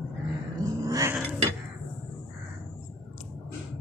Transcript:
(no speech)